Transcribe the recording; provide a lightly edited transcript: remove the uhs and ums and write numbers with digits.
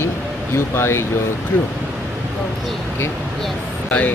You buy your clothes. Okay. Okay? Yes. Buy.